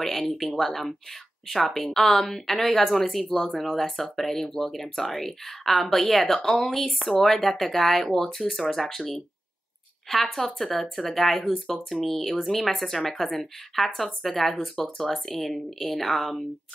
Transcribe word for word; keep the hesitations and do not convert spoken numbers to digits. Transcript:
Anything while I'm shopping. Um, I know you guys want to see vlogs and all that stuff, but I didn't vlog it, I'm sorry. Um, but yeah, the only store that the guy, well, two stores actually. Hats off to the to the guy who spoke to me. It was me, my sister, and my cousin. Hats off to the guy who spoke to us in in um.